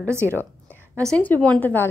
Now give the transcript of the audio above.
to 0. Now since we want the value